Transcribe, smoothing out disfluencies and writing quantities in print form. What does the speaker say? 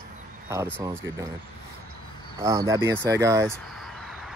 How the songs get done. That being said, guys,